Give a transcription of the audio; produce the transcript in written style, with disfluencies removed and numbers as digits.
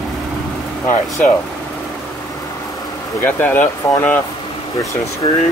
All right, so we got that up far enough. There's some screws.